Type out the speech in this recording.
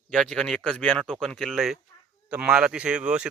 ज्या ठिकाणी एकच बियाणं टोकन केलेलं आहे, तर माल अतिशय व्यवस्थित.